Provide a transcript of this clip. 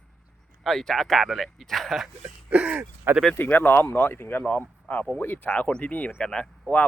อิจฉาอากาศนั่นแหละอิจฉา อาจจะเป็นสิ่งแวดล้อมเนาะสิ่งแวดล้อมผมก็อิจฉาคนที่นี่เหมือนกันนะเพราะว่า